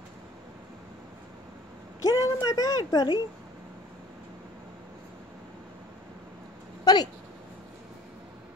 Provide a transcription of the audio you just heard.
Get out of my bag, buddy. Buddy.